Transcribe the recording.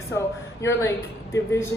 So your like division.